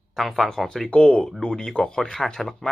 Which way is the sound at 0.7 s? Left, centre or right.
Centre.